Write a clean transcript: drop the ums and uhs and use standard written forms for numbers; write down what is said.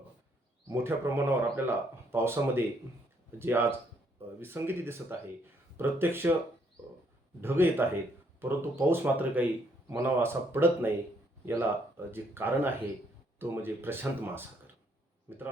मोठ्या प्रमाणावर आपल्याला पावसामध्ये जे आज विसंगती दिसत आहे, प्रत्यक्ष ढग येत आहेत, परंतु पाऊस मात्र काही म्हणावा असा पडत नाही. याला जे कारण आहे तो म्हणजे प्रशांत महासागर. मित्रांनो.